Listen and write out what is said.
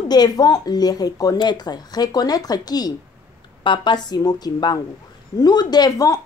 Nous devons les reconnaître. Reconnaître qui? Papa Simon Kimbangu. Nous devons.